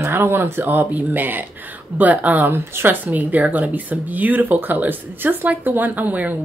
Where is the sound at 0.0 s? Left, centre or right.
Right.